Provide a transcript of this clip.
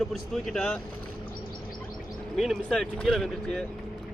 பிடிச்சி தூக்கிட்டேன். மீன் மிஸ் ஆயிடுச்சு, கீழே வந்துருச்சு.